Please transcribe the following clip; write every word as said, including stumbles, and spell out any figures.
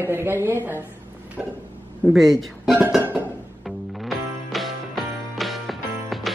Meter galletas. Bello.